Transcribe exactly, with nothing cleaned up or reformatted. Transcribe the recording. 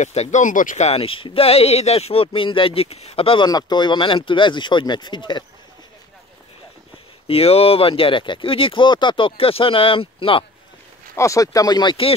Jöttek Dombocskán is, de édes volt mindegyik. Ha be vannak tojva, mert nem tudom, ez is hogy megy, figyelj. Jó van, gyerekek, ügyik voltatok, köszönöm. Na, azt hagytam, hogy majd később.